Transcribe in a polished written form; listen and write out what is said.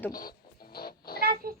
Gracias.